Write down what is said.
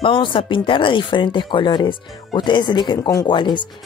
Vamos a pintar de diferentes colores. Ustedes eligen con cuáles.